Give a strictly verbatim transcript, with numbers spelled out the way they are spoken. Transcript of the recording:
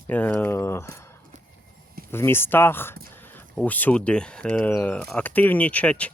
Е, в містах усюди е, активнічать.